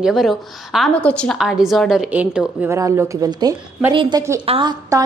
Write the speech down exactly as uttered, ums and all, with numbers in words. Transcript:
ఎవరో, ఆమెకొచ్చిన ఆ డిజార్డర్ ఏంటో వివరాల్లోకి వెళ్తే, మరి ఇంతకీ ఆ.